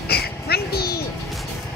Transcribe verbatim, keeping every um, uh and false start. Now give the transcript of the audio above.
Mandi.